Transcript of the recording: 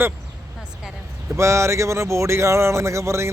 നമസ്കാരം. ഇപ്പൊ ആരൊക്കെ പറഞ്ഞ ബോഡി ഗാർഡാണെന്നൊക്കെ പറഞ്ഞ.